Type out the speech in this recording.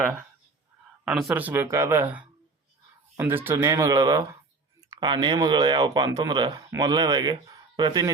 ಅನುಸರಿಸಬೇಕಾದ ಒಂದಿಷ್ಟು ನಿಯಮಗಳದಾವ. ಆ ನಿಯಮಗಳು ಯಾವಪ್ಪ ಅಂತಂದ್ರೆ, ಮೊದಲನೇದಾಗಿ ಪ್ರತಿನಿತ್ಯ.